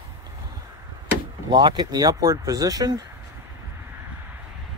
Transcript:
Lock it in the upward position.